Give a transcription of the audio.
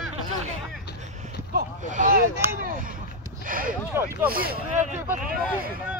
Go. David. Go, go, go.